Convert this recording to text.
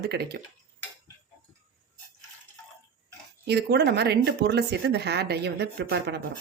கிடைக்கும். இது கூட நம்ம 2 பொருளை சேர்த்து இந்த ஹேர் டையை வந்து ப்ரிப்பேர் பண்ண போகிறோம்.